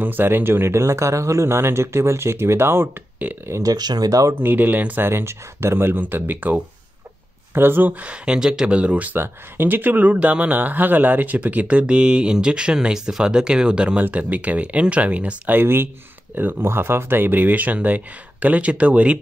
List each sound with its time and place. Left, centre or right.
0.0 s speech: right
3.6 s speech: right
4.4 s speech: right